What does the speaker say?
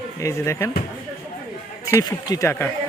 এই যে দেখেন 350 টাকা।